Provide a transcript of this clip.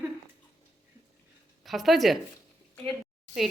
খাস্তা হয়েছে?